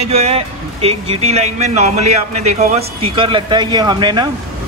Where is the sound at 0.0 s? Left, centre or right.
Centre.